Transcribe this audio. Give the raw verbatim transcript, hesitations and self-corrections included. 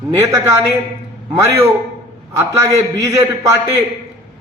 నేత కానీ మరియు అట్లాగే బీజేపీ పార్టీ.